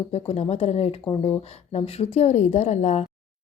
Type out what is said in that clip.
ಬೇಕು ನಮ್ಮ ಹತ್ರನೇ ಇಟ್ಕೊಂಡು, ನಮ್ಮ ಶ್ರುತಿ ಅವರು ಇದ್ದಾರಲ್ಲ.